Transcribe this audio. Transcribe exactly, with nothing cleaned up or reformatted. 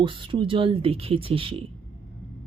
অশ্রুজল দেখেছে সে।